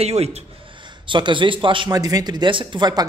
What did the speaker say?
Só que às vezes tu acha uma Adventure dessa que tu vai pagar.